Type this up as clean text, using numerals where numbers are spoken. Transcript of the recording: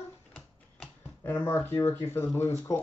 And a marquee rookie for the Blues, Colt.